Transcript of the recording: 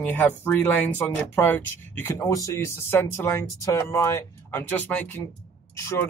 You have three lanes on the approach. You can also use the center lane to turn right. I'm just making sure.